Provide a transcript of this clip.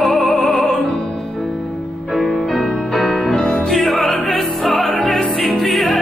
Que al besarme sintiera.